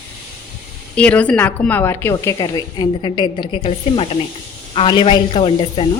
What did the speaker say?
ఈరోజు నాకు మా వారికి ఒకే కర్రీ, ఎందుకంటే ఇద్దరికి కలిసి మటనే. ఆలివ్ ఆయిల్తో వండేస్తాను.